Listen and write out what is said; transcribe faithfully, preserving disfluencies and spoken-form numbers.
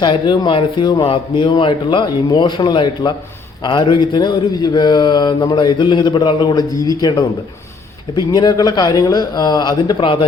ശാരീരികവും മാനസികവും ആത്മീയവുമായിട്ടുള്ള ഇമോഷണലായിട്ടുള്ള ആരോഗ്യത്തിന് ഒരു വി- ഏ, നമ്മുടെ എതിർലിംഗത്തിൽപ്പെട്ട ആളുടെ കൂടെ ജീവിക്കേണ്ടതുണ്ട്. ഇപ്പം ഇങ്ങനെയൊക്കെയുള്ള കാര്യങ്ങൾ, അതിന്റെ പ്രാധാന്യം.